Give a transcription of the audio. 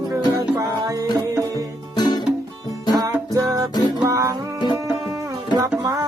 เรื่อยไป หากเธอผิดหวัง กลับมา